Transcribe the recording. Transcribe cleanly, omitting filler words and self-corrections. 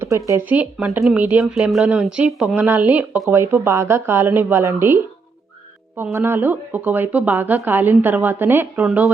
పెట్టేసి మంటని మీడియం ఫ్లేమ్లోనే ఉంచి పొంగనాల్ని ఒకవైపు బాగా కాలనివ్వాలండి. పొంగనాలు ఒకవైపు బాగా కాలిన తర్వాతనే రెండో